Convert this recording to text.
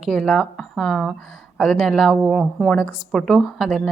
ಎಲ್ಲ ಅದನ್ನೆಲ್ಲ ಒಣಗಿಸ್ಬಿಟ್ಟು ಅದನ್ನು.